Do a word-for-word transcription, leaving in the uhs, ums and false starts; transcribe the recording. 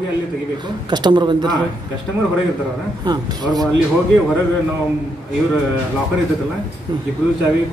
ಅಲ್ಲಿ ತೆಗಿಬೇಕು. ಕಸ್ಟಮರ್ ಬಂದಿರ್ತಾರೆ. ಕಸ್ಟಮರ್ ಹೊರಗೆ ಇರ್ತಾರೆ ಅವ್ರು. ಹಾಂ. ಅವ್ರು ಅಲ್ಲಿ ಹೋಗಿ ಹೊರಗೆ ನಾವು ಇವ್ರ ಲಾಕರ್ ಇರ್ತೈತಲ್ಲ, ಇಬ್ರು ಚಾವಿ.